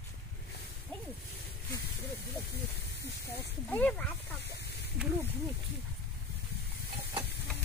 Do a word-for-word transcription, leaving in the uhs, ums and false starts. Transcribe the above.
برو برو.